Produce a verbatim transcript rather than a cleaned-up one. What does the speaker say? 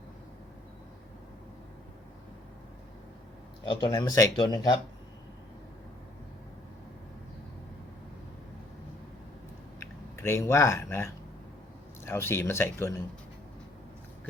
เอาตัวไหนมาใส่ตัวหนึ่งครับ เกรงว่านะ เอาสี่มาใส่ตัวหนึ่ง